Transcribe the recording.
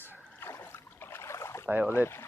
Tayo ulit.